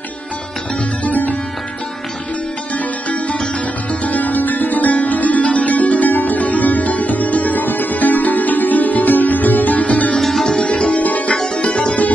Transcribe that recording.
(no speech)